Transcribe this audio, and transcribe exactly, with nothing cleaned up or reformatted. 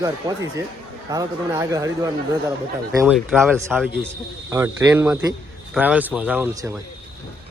હરિદ્વાર પહોંચી છે. હાલો તો તમને આગળ હરિદ્વારનો નજારો બતાવું. અમારી ટ્રાવેલ્સ આવી ગઈ છે. હવે ટ્રેનમાંથી ટ્રાવેલ્સમાં જવાનું છે ભાઈ.